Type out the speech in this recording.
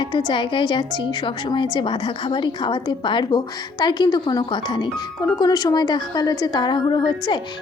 একটা জায়গায় যাচ্ছি, সবসময় যে বাঁধা খাবারই খাওয়াতে পারবো তার কিন্তু কোনো কথা নেই। কোনো কোনো সময় দেখা গেল যে তাড়াহুড়ো হচ্ছে।